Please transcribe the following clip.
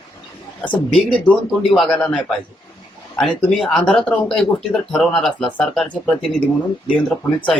असं बेगडे दोन तोंडी वागायला नाही पाहिजे. आणि तुम्ही अंधारात राहून काही गोष्टी जर ठरवणार असला, सरकारचे प्रतिनिधी म्हणून देवेंद्र फडणवीस.